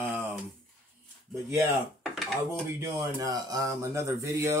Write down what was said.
But yeah, I will be doing another video.